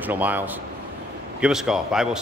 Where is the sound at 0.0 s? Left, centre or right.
Centre.